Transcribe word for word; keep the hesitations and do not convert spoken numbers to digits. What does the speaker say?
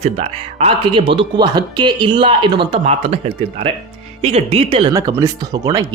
ಆಕೆಗೆ ಬದುಕುವ ಹಕ್ಕೇ ಇಲ್ಲ ಎನ್ನುವಂತ ಮಾತನ್ನು ಹೇಳ್ತಿದ್ದಾರೆ. ಈಗ ಡೀಟೇಲ್ ಅನ್ನ ಗಮನಿಸ್ತಾ ಹೋಗೋಣ.